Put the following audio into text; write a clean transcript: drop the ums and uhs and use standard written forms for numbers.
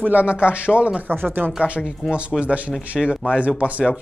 Fui lá na cachola tem uma caixa aqui com umas coisas da China que chega, mas eu passei algo.